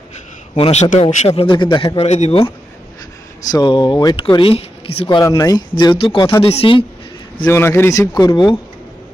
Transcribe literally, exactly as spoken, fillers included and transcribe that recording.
ওনার সাথে অবশ্যই আপনাদেরকে দেখা করাই দিব। সো ওয়েট করি, কিছু করার নাই, যেহেতু কথা দিছি যে ওনাকে রিসিভ করব।